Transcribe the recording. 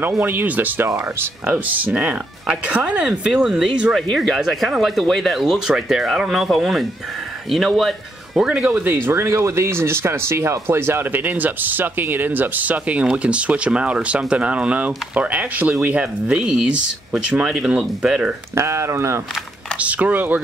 don't want to use the stars. Oh, snap. I kind of am feeling these right here, guys. I kind of like the way that looks right there. I don't know if I want to... You know what? We're going to go with these. We're going to go with these and just kind of see how it plays out. If it ends up sucking, it ends up sucking, and we can switch them out or something. I don't know. Or actually, we have these, which might even look better. I don't know. Screw it. We're